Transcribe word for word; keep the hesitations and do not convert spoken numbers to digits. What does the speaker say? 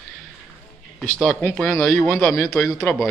Está acompanhando aí o andamento aí do trabalho.